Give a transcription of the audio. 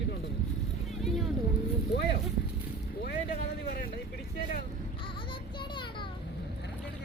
ഇങ്ങോട്ട് വന്നു. പോയോ? പോയതിന്റെ കഥ നീ പറയണ്ട, നീ പിടിച്ചതിന്റെ.